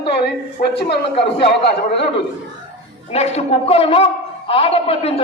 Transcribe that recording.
వచ్చి మనల్ని కరిసే అవకాశం అనేది ఉంటుంది. నెక్స్ట్ కుక్కలను ఆట పట్టించ.